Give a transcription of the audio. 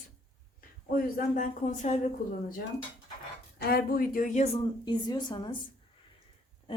O yüzden ben konserve kullanacağım. Eğer bu videoyu yazın izliyorsanız.